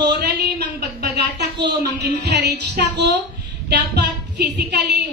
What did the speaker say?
Morally, mangbagbaga tako, mang-encourage tako. Dapat physically,